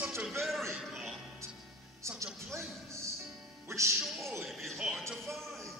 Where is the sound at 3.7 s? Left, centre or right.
Right.